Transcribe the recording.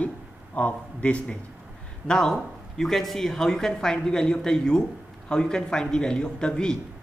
of this nature. Now you can see how you can find the value of the u, how you can find the value of the v.